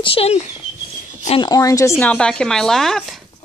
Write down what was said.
And Orange is now back in my lap.